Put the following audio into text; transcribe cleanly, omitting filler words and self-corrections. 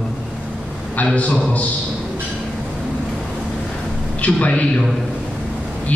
A los ojos. Chupa el hilo.